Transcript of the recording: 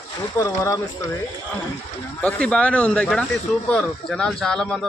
Super వరం ఇస్తుంది. భక్తి బాగానే ఉందా ఇక్కడ? భక్తి సూపర్, జనాలు చాలా మంది.